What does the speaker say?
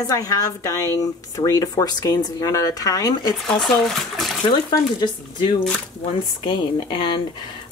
As I have dyeing 3 to 4 skeins of yarn at a time, it's also really fun to just do one skein. And